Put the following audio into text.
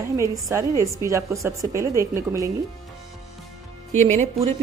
मेरी सारी रेसिपीज आपको सबसे पहले देखने को मिलेंगी। ये मैंने पूरे।